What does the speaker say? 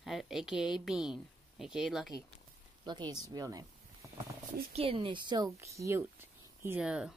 Aka Bean, aka Lucky. Lucky is his real name. This kitten is so cute. He's a